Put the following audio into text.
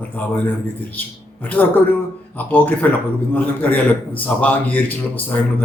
കർത്താവ് അതിനെ ഇറങ്ങി തിരിച്ചു. മറ്റതൊക്കെ ഒരു അപ്പോക്രിഫൽ, അപ്പോക്രിഫൽ എന്ന് പറഞ്ഞാൽ നമുക്കറിയാലോ, സഭ അംഗീകരിച്ചിട്ടുള്ള പുസ്തകങ്ങൾ.